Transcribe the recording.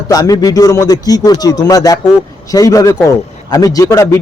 তো আমি ভিডিওর মধ্যে কি করছি তোমরা দেখো, সেইভাবে করো। আমি যে কটা।